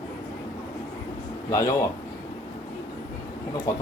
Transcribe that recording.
লাজবাব, কোনো কথা।